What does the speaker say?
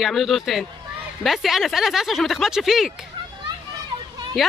يعملوا دور تاني. بس يا انس، انس، انس، عشان ما تخبطش فيك. يلا.